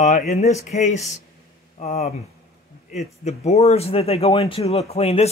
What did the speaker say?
In this case, it's the bores that they go into look clean.